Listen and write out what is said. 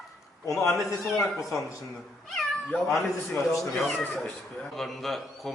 Onu anne sesi olarak mı sandı şimdi? Anne Yavru kedisi, sesi açmıştım. Yavru kedisi sesi açtık ya. Larında.